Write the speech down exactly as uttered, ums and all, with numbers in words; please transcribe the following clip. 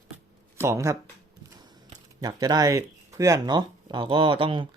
สองครับ อยากจะได้เพื่อนเนาะเราก็ต้อง